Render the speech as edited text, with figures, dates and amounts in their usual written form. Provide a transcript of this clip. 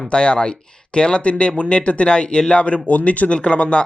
തയ്യാറായി. കേരളത്തിന്റെ മുന്നേറ്റത്തിനായി എല്ലാവരും ഒന്നിച്ചു നിൽക്കണമെന്ന.